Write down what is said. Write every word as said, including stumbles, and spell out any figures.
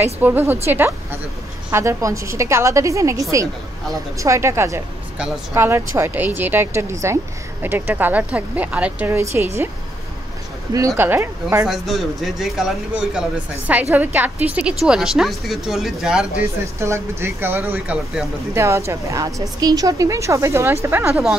Price পড়বে হচ্ছে এটা হাজার পঞ্চাশ। হাজার পঞ্চাশ। এটা কি আলাদা ডিজাইন নাকি সেম? আলাদা। ছয়টা কালার, কালার কালার ছয়টা। এই যে এটা একটা ডিজাইন, এটা একটা কালার থাকবে। আর একটা রয়েছে এই যে blue colour. এবং সাইজ দেওয়া যাবে, যে যে কালার নিবে ওই কালারের সাইজ। সাইজ হবে কি আটত্রিশ থেকে চুয়াল্লিশ না? আটত্রিশ থেকে চুয়াল্লিশ, যার যে সাইজটা লাগবে যেই কালারে ওই কালারটাই আমরা দিতে দেওয়া যাবে। আচ্ছা, স্ক্রিনশট নেবেন, সবাই চলে আসতে পারেন অথবা।